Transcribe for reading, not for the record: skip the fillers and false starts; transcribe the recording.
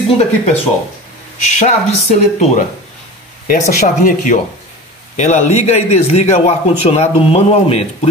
Segunda aqui, pessoal, chave seletora. Essa chavinha aqui, ó. Ela liga e desliga o ar-condicionado manualmente. Por